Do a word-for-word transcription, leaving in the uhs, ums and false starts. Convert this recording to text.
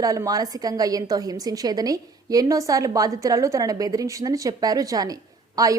మానసికంగా ఎంతో హింసించేదని, ఎన్నోసార్లు బాధితురాలు తనను బెదిరించిందని చెప్పారు జానీ. ఆ.